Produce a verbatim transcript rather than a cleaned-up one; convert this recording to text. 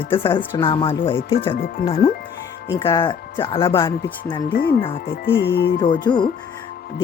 లలిత సహస్రనామాలు అయితే చదువుకున్నాను. ఇంకా చాలా బాగా అనిపించిందండి నాకైతే ఈరోజు.